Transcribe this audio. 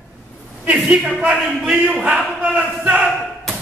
E fica com a linguinha e o rabo balançando.